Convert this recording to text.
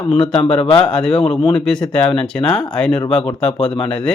350 ரூபா. அதுவே உங்களுக்கு 3 பீஸ் தேவைன்னு நினச்சின்னா 500 ரூபா கொடுத்தா போதுமானது.